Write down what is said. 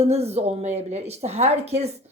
Olmayabilir. İşte herkes.